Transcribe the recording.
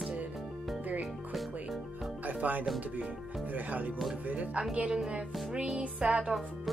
Very quickly. I find them to be very highly motivated. I'm getting a free set of